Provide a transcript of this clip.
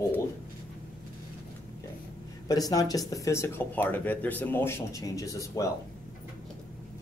Old. Okay. But it's not just the physical part of it, there's emotional changes as well.